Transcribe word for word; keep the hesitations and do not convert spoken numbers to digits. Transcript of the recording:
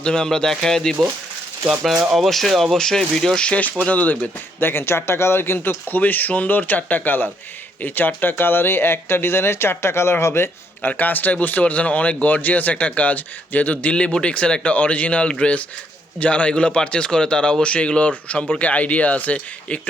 মাধ্যমে আমরা দেখায় দিব। তো আপনারা অবশ্যই অবশ্যই ভিডিওর শেষ পর্যন্ত দেখবেন। দেখেন চারটা কালার কিন্তু খুবই সুন্দর চারটা কালার। এই চারটা কালারে একটা ডিজাইনের চারটা কালার হবে। আর কাজটাই বুঝতে পারছেন অনেক গর্জিয়াস একটা কাজ, যেহেতু দিল্লি বুটিক্সের একটা অরিজিনাল ড্রেস। যারা এগুলো পারচেস করে তারা অবশ্যই এগুলোর সম্পর্কে আইডিয়া আছে একটু।